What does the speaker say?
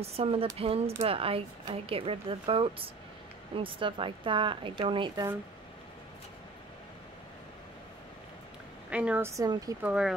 Some of the pins, but I get rid of the boats and stuff like that. I donate them. I know some people are